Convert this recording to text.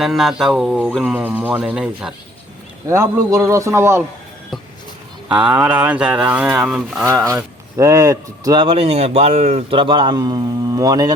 না, তাও ওকে মনে নেই স্যার। এ হাবলু, গরুর রচনা বল। আমার হবেন স্যার, আমি আমি তোরা বলিস বল, তোরা বল, আমি মনে।